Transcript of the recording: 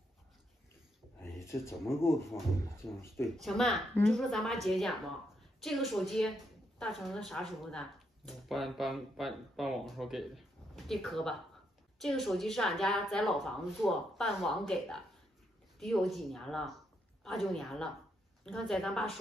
哎呀，这怎么给我放的？这样是对。小曼，你就说咱爸节俭吧。这个手机大成子啥时候的？办网时候给的。别磕巴。这个手机是俺家在老房子做办网给的，得有几年了，8、9年了。你看在咱爸手。